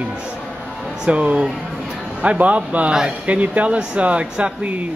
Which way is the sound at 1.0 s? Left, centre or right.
Right.